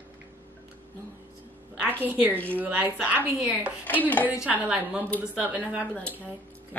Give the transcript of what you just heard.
No, I can hear you. Like, so I be hearing, he be really trying to like mumble the stuff, and I be like, okay.